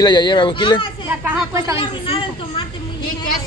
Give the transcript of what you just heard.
Ya lleva, güiquile. La caja cuesta 25. El tomate muy.